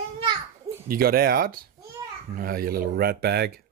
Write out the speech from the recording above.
You got out? Yeah. Oh, you little rat bag.